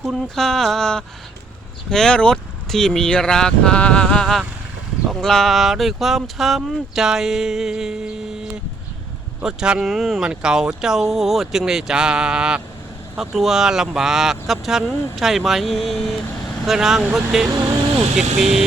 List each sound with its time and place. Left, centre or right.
0.1 s speech: centre
9.4 s speech: centre